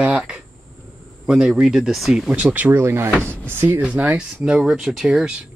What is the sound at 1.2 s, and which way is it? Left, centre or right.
Speech, centre.